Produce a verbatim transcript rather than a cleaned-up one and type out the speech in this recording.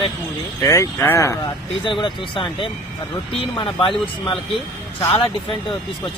Movie. ఏయ్, ఆ. Teaser కూడా చూస్తా అంటే రొటీన్ మన బాలీవుడ్ సినిమాలకి చాలా డిఫరెంట్ తీసుకొచ్చారు.